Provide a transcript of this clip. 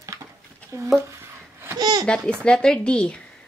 B. That is letter D.